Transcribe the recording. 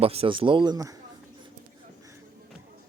Вся зловлена.